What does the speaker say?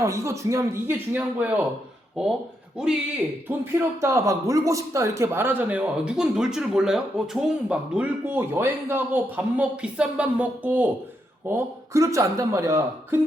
이거 중요합니다. 이게 중요한 거예요. 우리 돈 필요 없다, 막 놀고 싶다 이렇게 말하잖아요. 누군 놀 줄 몰라요? 좋은 막 놀고 여행 가고 비싼 밥 먹고 그럴 줄 안단 말이야. 근데.